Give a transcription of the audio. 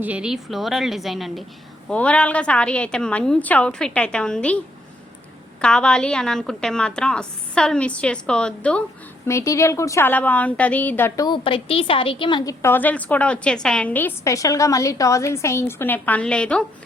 Zari floral design అండి. ఓవరాల్గా శారీ అయితే మంచి అవుట్ఫిట్ అయితే ఉంది. కావాలి అని అనుకుంటే మాత్రం అస్సలు మిస్ చేసుకోవద్దు. మెటీరియల్ కూడా చాలా బాగుంటుంది. దట్ ప్రతి శారీకి మనకి టాజిల్స్ కూడా వచ్చేసాయండి. స్పెషల్గా మళ్ళీ టాజిల్స్ వేయించుకునే పని లేదు.